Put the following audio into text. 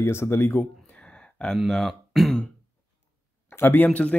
असद अली को। एंड अभी हम चलते।